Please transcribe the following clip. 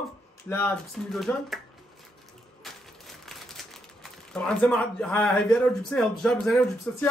لە جبسی میلۆجان. طبعا زەما هایڤێر ئەو جبسەی هەڵبژار بزانێ ئەو جبسە چیە.